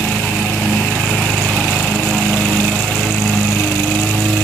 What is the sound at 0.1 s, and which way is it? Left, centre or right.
Lawn mower, centre.